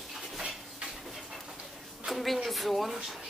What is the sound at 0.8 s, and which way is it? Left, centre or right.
Pant, centre.